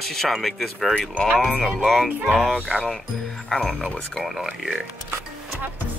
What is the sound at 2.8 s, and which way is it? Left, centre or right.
Speech, centre.